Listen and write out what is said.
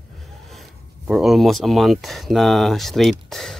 For almost a month na straight.